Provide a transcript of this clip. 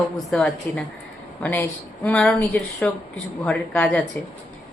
বুঝতে পারছি না। মানে ওনারও নিজস্ব কিছু ঘরের কাজ আছে।